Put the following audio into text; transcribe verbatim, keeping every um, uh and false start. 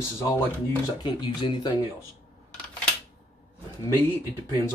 This is all I can use. I can't use anything else. Me, it depends.